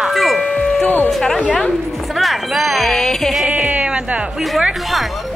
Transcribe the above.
Two. Sekarang jam 11. 11. Yeay, mantap. We work hard.